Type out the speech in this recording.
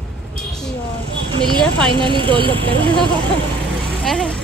मिल गया फाइनली गोलगप्पे।